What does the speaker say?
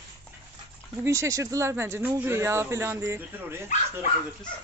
Bugün şaşırdılar bence. Ne oluyor ya falan diye. Götür oraya. Şu tarafa götür.